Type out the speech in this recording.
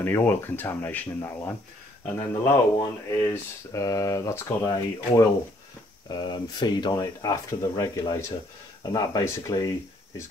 Any oil contamination in that line. And then the lower one is that's got a oil feed on it after the regulator, and that basically is